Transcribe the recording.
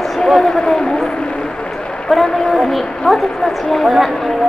終了でございます。ご覧のように本日の試合は。